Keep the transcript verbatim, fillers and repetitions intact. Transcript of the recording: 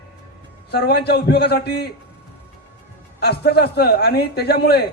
सर्वांच्या उपयोगासाठी असतंच असतं आणि त्याच्यामुळे.